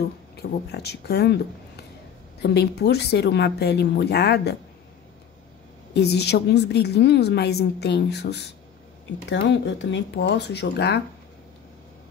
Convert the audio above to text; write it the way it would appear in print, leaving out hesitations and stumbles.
Que eu vou praticando, também por ser uma pele molhada, existe alguns brilhinhos mais intensos. Então, eu também posso jogar.